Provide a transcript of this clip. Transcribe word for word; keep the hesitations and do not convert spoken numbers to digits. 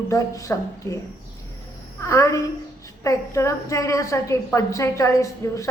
मुदत संपते आणि स्पेक्ट्रम देण्यासाठी पंचेचाळीस दिवसा.